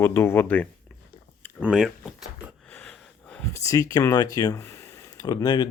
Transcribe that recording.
Води. Ми от в цій кімнаті одне відро.